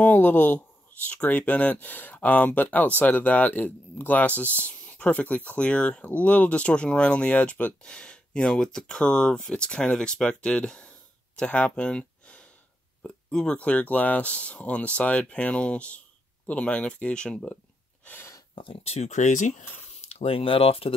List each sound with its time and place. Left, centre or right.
0.0 s speech: left
7.8 s speech: centre
13.6 s speech: left